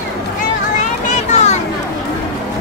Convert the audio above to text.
เอาไว้ให้แม่ก่อน